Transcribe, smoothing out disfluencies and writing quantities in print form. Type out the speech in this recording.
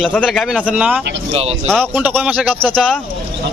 তাদের গাভিন আছেন না? হ্যাঁ, কোনটা কয় মাসের গাব চাচা?